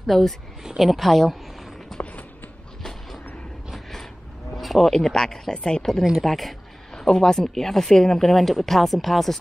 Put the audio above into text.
Those in a pile. Or in the bag, let's say, put them in the bag. Otherwise, I have a feeling I'm going to end up with piles and piles of